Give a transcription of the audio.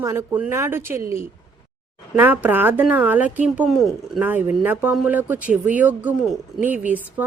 మనకున్నాడు చెల్లి. నా ప్రార్థన ఆలకింపుము, నా విన్నపములకు చెవియొగ్గుము. నీ.